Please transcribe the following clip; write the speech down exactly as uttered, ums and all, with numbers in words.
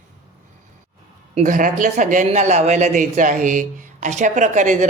घरातल्या सगळ्यांना लावायला द्यायचं आहे. अशा प्रकारे जर.